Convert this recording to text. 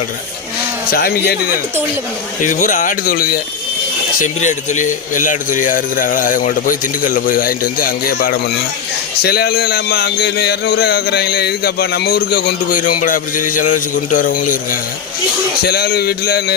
சாமி கேட்டு தோலில் பண்ணுறது. இது பூரா ஆடு தோலுது. செம்பரி ஆடு தொலி, வெள்ளாடு தொலியாக இருக்கிறாங்களா, அவங்கள்ட்ட போய் திண்டுக்கல்லில் போய் வாங்கிட்டு வந்து அங்கேயே பாடம் பண்ணுவேன். சில ஆளுங்க நம்ம அங்கே இன்னும் 200 ரூவா கேட்குறாங்களே, எதுக்கப்பா நம்ம ஊருக்கே கொண்டு போயிடுவோம்டா அப்படின்னு சொல்லி செலவழிச்சு கொண்டு வரவங்களும் இருக்காங்க. சில ஆளுங்க வீட்டில்.